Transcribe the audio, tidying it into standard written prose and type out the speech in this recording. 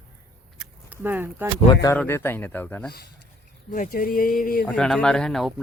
માં કાન. વધારો દેતા નથી આવતા ને. મજૂરી એવી. અટાણે અમારે હે ને.